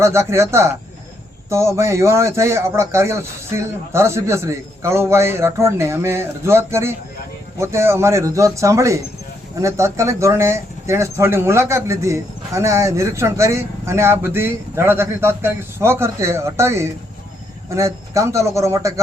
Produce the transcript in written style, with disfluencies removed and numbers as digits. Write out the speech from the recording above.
જાખરી હતા, તો અમે યુવાનોએ થઈ આપણા કાર્યશીલ ધારાસભ્ય શ્રી કાળુભાઈ રાઠોડને અમે રજૂઆત કરી. પોતે અમારી રજૂઆત સાંભળી અને તાત્કાલિક ધોરણે તેણે સ્થળની મુલાકાત લીધી અને આ નિરીક્ષણ કરી અને આ બધી ઝાડા ઝાખરી તાત્કાલિક સ્વખર્ચે હટાવી અને કામ ચાલુ કરવા માટે.